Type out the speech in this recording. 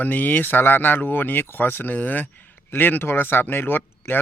วันนี้สาระน่ารู้วันนี้ขอเสนอเล่นโทรศัพท์ในรถแล้ว